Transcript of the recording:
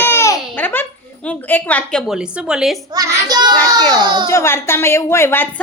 બરાબર? હું એક વાક્ય બોલીશ. શું બોલીશ? વાક્ય. જો વાર્તામાં એવું હોય, વાત.